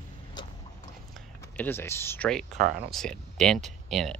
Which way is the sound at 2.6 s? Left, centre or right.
Right.